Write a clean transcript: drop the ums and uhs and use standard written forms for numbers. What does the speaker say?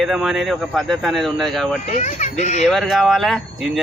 వేదం అనేది ఒక పద్ధతి అనేది ఉన్నది కాబట్టి దీనికి ఎవరు కావాలా?